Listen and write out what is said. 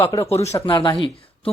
वाकडं करू शकणार नाही.